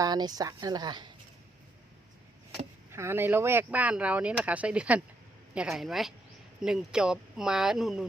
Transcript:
ลาในสระนั่นแหละค่ะ หาในละแวกบ้านเรานี่แหละค่ะไส้เดือน เนี่ยค่ะเห็นไหม หนึ่งจอบมานู่น